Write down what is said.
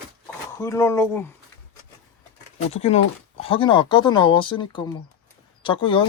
큰일 날라고. 어떻게 하긴 아까도 나왔으니까 뭐. 자꾸.